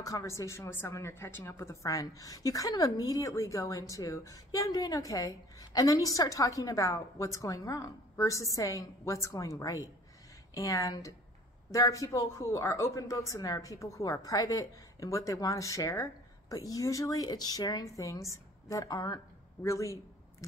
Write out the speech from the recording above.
A conversation with someone, you're catching up with a friend, you kind of immediately go into, yeah, I'm doing okay. And then you start talking about what's going wrong versus saying what's going right. And there are people who are open books and there are people who are private in what they want to share, but usually it's sharing things that aren't really